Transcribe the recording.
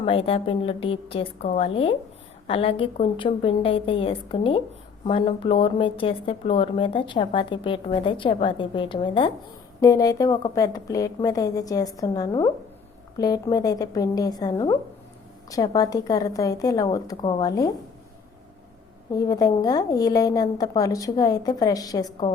మైదా పిండిలో డీప్ చేసుకోవాలి. అలాగే కొంచెం పిండి అయితే వేసుకుని మనం ఫ్లోర్ మీద చేస్తే ఫ్లోర్ మీద, చపాతీ పీట మీద చపాతీ పీట మీద. నేనైతే ఒక పెద్ద ప్లేట్ మీద అయితే చేస్తున్నాను. ప్లేట్ మీద అయితే పిండి వేసాను. చపాతీ కర్రతో అయితే ఇలా ఒత్తుకోవాలి. ఈ విధంగా వీలైనంత పలుచుగా అయితే ఫ్రెష్ చేసుకోవాలి.